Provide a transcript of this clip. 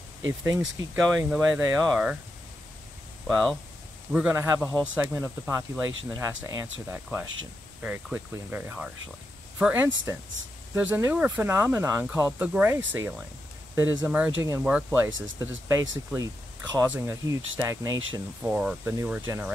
If things keep going the way they are, well, we're going to have a whole segment of the population that has to answer that question very quickly and very harshly. For instance, there's a newer phenomenon called the gray ceiling that is emerging in workplaces that is basically causing a huge stagnation for the newer generation.